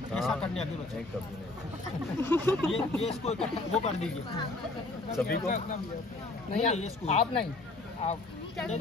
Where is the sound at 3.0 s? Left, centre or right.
Left.